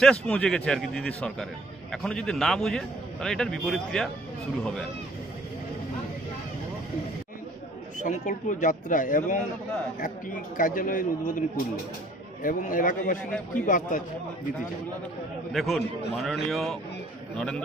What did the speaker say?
শেষ পৌঁছে গেছে আর কি দিদির সরকারের। এখনও যদি না বুঝে তাহলে এটার বিপরীত ক্রিয়া শুরু হবে আর কি। সংকল্প যাত্রা এবং একটি কার্যালয়ের উদ্বোধন করল এবং এলাকাবাসীকে কি বার্তা দিতে চাই? দেখুন, মাননীয় নরেন্দ্র